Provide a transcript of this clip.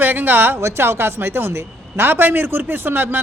వేగంగా వచ్చే అవకాశం అయితే ఉంది. నాపై మీరు కురిపిస్తున్న అభిమానం.